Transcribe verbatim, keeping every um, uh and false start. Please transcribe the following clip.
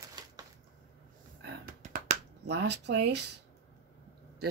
Um, last place.